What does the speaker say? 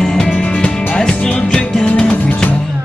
I still drink down every drop.